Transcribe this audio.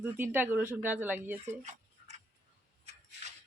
দু তিনটা রসুন গাছ লাগিয়েছে।